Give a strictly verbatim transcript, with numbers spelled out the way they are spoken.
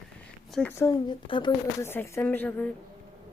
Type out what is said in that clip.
seksen abone, o da seksen bir abone.